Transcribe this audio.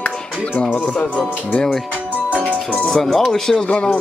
What's going on? Bien, güey. Oh shit, what's going on?